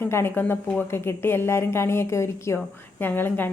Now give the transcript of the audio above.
കണിക്കൊന്ന പൂവൊക്കെ കിട്ടി. എല്ലാവരും കണിയൊക്കെ ഒരുക്കിയോ? ഞങ്ങളും കണി.